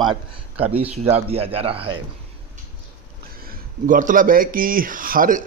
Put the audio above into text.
का भी सुझाव दिया जा रहा है। गौरतलब है कि हर